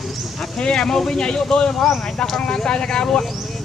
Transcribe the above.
អាខេមកវិញអាយុដូចផងអញដោះកង់ឡានតែក្រៅលក់។